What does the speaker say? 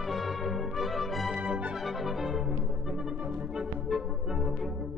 (no speech)